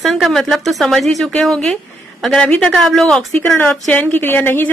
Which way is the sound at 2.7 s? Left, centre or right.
Centre.